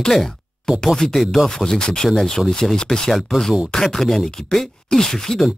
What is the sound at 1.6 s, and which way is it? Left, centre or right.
Speech, centre.